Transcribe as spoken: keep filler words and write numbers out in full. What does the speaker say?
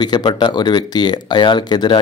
ആരോപിക്കപ്പെട്ട ഒരു വ്യക്തിയെ അയാൾക്കെതിരായി.